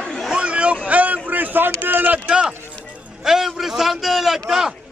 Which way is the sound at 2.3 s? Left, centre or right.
Centre.